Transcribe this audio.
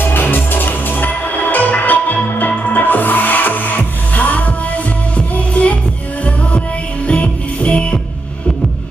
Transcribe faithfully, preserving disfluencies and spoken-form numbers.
I was addicted to the way you make me feel.